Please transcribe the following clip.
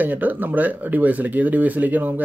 കഴിഞ്ഞിട്ട് നമ്മുടെ ഡിവൈസിലേക്ക്, ഏത് ഡിവൈസിലേക്കാണ് നമുക്ക്